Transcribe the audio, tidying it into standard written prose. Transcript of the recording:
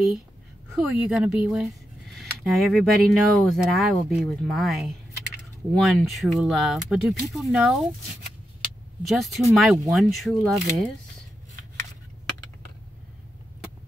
Who are you going to be with? Now, everybody knows that I will be with my one true love. But do people know just who my one true love is?